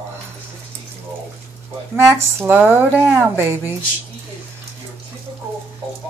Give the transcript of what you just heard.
Max, slow down, baby.